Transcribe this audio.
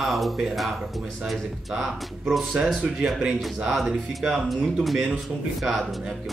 A operar, para começar a executar, o processo de aprendizado ele fica muito menos complicado, né? Porque